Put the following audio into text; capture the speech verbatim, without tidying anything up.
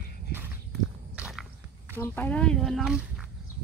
นำไปเลยเดินนำ